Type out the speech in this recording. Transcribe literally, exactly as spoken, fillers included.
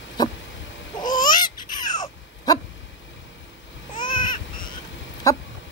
Hup. Hup. Hup.